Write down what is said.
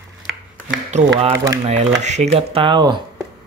Entrou água nela, chega tá, ó.